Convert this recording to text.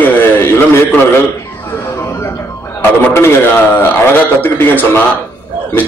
இளம் இயக்குநர்கள் அதை மட்டும் நீங்க அழகா கத்துக்கிட்டீங்கன்னு சொன்னா.